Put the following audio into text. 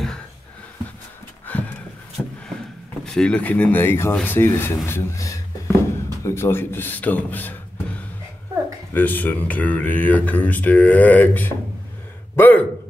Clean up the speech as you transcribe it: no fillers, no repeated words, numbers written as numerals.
See, looking in there, you can't see this entrance. Looks like it just stops. Look. Listen to the acoustics. Boo!